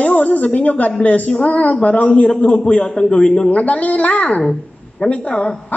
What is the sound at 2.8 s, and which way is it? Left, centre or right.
Speech, left.